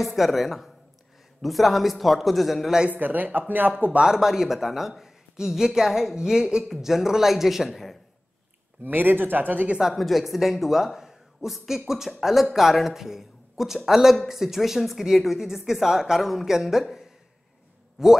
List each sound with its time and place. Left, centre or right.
0.0 s speech: centre
2.9 s speech: right
4.0 s speech: centre
8.8 s speech: right
9.7 s speech: centre
9.9 s speech: centre